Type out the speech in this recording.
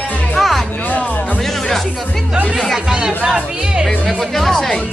Ah, no. La mañana, mirá. Si lo tengo, estoy acá. Me acosté a las 6.